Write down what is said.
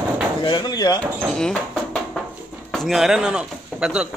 Jingaran iki ya. Heeh. Jingaran ono Petruk.